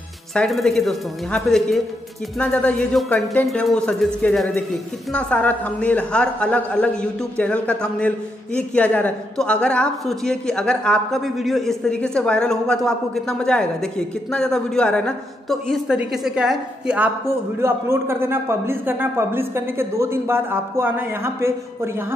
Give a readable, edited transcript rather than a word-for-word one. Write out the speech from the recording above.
Side में देखिए दोस्तों, यहाँ पे देखिए कितना ज़्यादा ये जो कंटेंट है वो सजेस्ट किया जा रहा है। देखिए कितना सारा थंबनेल, हर अलग अलग यूट्यूब चैनल का थंबनेल ये किया जा रहा है। तो अगर आप सोचिए कि अगर आपका भी वीडियो इस तरीके से वायरल होगा तो आपको कितना मजा आएगा। देखिए कितना ज़्यादा वीडियो आ रहा है ना। तो इस तरीके से क्या है कि आपको वीडियो अपलोड कर देना, पब्लिश करना, पब्लिश करने के 2 दिन बाद आपको आना है यहाँ पे और यहाँ।